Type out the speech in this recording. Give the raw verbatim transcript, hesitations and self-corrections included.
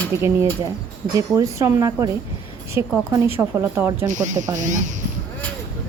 দিকে নিয়ে যায়। যে পরিশ্রম না করে সে কখনই সফলতা অর্জন করতে পারে না।